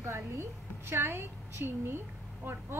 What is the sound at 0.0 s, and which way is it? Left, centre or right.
A woman's voice, right.